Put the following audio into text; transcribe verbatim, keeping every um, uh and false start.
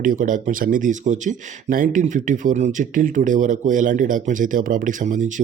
యొక్క డాక్యుమెంట్స్ అన్ని తీసుకొచ్చి nineteen fifty four నుంచి టిల్ టుడే వరకు ఎలాంటి డాక్యుమెంట్స్ అయితే ఆ ప్రాపర్టీకి సంబంధించి.